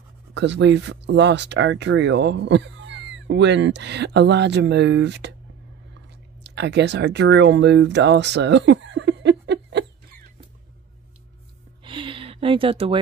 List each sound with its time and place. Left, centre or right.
0.3 s speech: right
6.4 s speech: right
11.8 s a sound: right